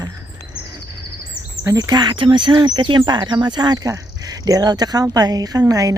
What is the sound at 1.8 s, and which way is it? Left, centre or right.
Speech, right.